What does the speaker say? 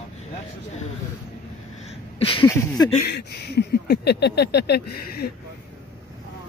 That's just a little bit of.